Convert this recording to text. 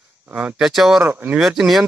त्याच्यावर न्यू इयरचे नियंत्रण.